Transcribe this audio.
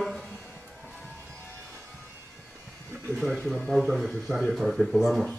Esa es una pausa necesaria para que podamos.